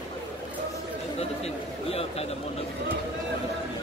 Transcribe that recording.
That's the thing. We outside the more.